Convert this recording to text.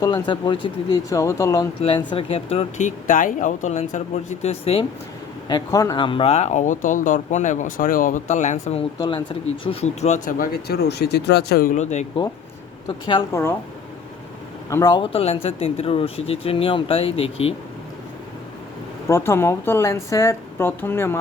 লেন্সের পরিচিতি দিয়েছি, অবতল লেন্সের ক্ষেত্রেও ঠিক তাই, অবতল লেন্সের পরিচিতি সেম। এখন আমরা অবতল দর্পণ এবং অবতল লেন্স এবং উত্তল লেন্সের কিছু সূত্র আছে বা কিছু রশ্মিচিত্র আছে, ওইগুলো দেখব। তো খেয়াল করো, আমরা অবতল লেন্সের তিনটি রশ্মিচিত্রের নিয়মটাই দেখি। প্রথম অবতল লেন্সের প্রথম নিয়ম।